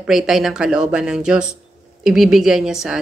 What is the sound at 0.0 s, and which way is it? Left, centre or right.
Speech, centre.